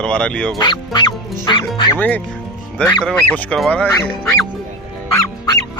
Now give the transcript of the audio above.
करवा रहा लियो को। मम्मी देख तेरे को खुश करवा रहा है ये।